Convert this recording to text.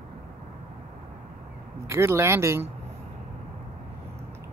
Good landing.